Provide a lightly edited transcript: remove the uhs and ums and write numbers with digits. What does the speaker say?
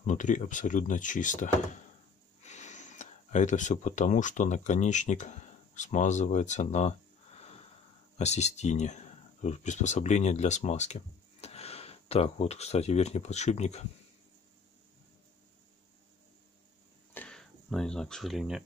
Внутри абсолютно чисто. А это все потому, что наконечник смазывается на ассистине. Приспособление для смазки. Так, вот, кстати, верхний подшипник. Ну, не знаю, к сожалению,